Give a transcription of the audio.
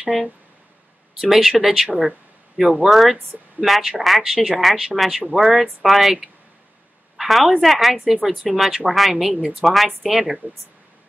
To make sure that your words match your actions, your action match your words. Like, how is that asking for too much or high maintenance or high standards?